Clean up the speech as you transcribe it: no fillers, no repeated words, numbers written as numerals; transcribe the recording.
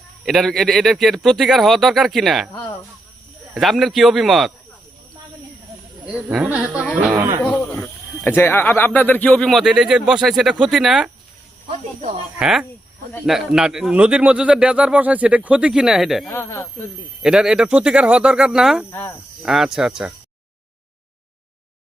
এটার কি প্রতিকার হওয়া দরকার কিনা? আচ্ছা, আপনার কি অভিমত? হ্যাঁ? আচ্ছা, আপনাদের কি অভিমত? এটা যে বসাইছে এটা ক্ষতি না? হ্যাঁ, না না, নদীর মধ্যে যে ডেজার বসাইছে এটা ক্ষতি কি না? এটার প্রতিকার হওয়া দরকার না? আচ্ছা আচ্ছা।